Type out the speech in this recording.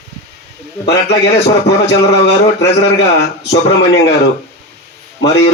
మరి అట్లా గణేశ్వర పూర్ణచంద్రరావు గారు, ట్రెజరర్ గా సుబ్రహ్మణ్యం గారు. మరి.